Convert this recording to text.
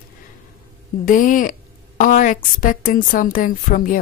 They are expecting something from you.